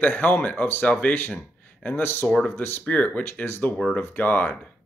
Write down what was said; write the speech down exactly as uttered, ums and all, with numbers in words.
The helmet of salvation and the sword of the Spirit, which is the word of God.